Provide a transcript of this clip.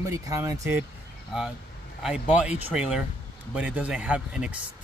Somebody commented, I bought a trailer, but it doesn't have an